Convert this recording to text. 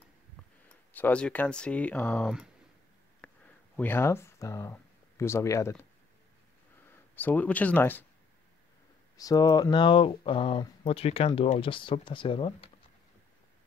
So as you can see, we have the user we added, so which is nice. So now what we can do, I'll just stop the server.